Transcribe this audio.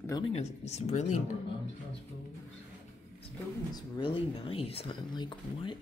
Building is really Where Mom's hospital is? This building is really nice. Like, what?